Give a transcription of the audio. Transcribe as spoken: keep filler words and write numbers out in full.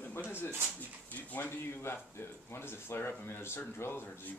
What is it? When do you have to, when does it flare up? I mean, there's certain drills, or do you